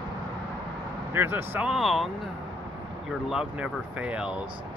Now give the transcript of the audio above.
There's a song, Your Love Never Fails.